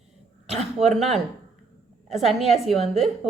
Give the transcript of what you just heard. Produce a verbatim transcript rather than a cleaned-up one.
ஒரு நாள் சன்னியாசி வந்து.